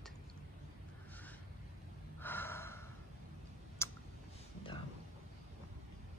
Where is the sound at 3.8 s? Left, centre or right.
Centre.